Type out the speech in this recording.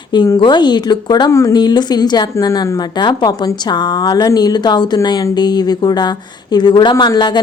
ఇంగో వీటికి కూడా నీళ్లు ఫిల్ చేస్తున్నాను అనమాట. పాపం చాలా నీళ్లు తాగుతున్నాయండి ఇవి కూడా. మనలాగా.